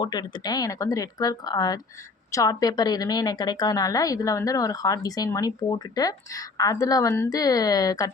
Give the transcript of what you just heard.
போட்டு எடுத்துட்டேன். எனக்கு வந்து red colour chart paper எதுவுமே எனக்கு கிடைக்காதனால இதில் வந்து நான் ஒரு ஹார்ட் டிசைன் மாதிரி போட்டுட்டு அதில் வந்து கட்.